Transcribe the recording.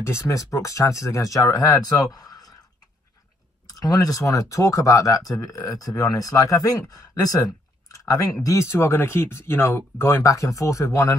Dismiss Brook's chances against Jarrett Hurd. So I just want to talk about that, to be honest. Like, I think, listen, I think these two are going to keep, you know, going back and forth with one another.